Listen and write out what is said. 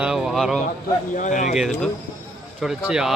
వారం అయిన గేదెలు చూడొచ్చు.